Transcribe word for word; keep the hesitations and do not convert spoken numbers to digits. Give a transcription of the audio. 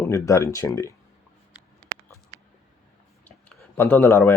నిర్ధారించింది. పంతొమ్మిది వందల అరవై.